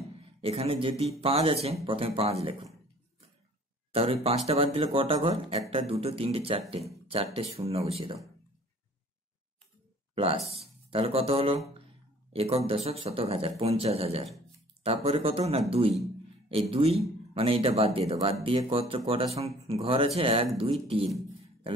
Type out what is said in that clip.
এখানে যদি 5 আছে প্রথমে 5 লেখো, তারপরে 5টা বাদ দিলে কটা ঘর, একটা দুটো তিনটে চারটে, চারটে শূন্য বসিয়ে দাও, প্লাস, তাহলে কত হলো, একক দশক শতক হাজার, 50,000। তারপরে কত না 2, এই 2 মানে এটা বাদ দিয়ে দাও, বাদ দিয়ে কটা ঘর আছে, 1 2 3, তাহলে।